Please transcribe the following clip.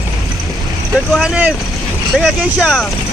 Tengku Hanif dengan Keisha.